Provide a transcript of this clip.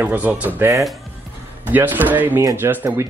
Results of that. Yesterday, me and Justin, we